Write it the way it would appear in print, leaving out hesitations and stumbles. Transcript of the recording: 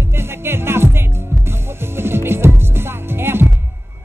Then again, I said, I'm hoping we can make solutions out of.